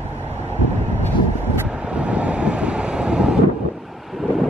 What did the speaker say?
(no speech)